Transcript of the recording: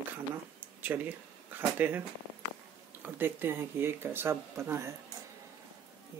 खाना। चलिए खाते हैं और देखते हैं कि ये कैसा बना है।